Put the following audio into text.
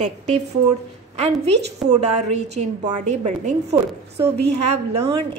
Protective food and which food are rich in bodybuilding food. So we have learned.